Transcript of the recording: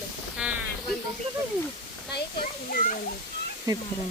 नाही काय नीट बांधले.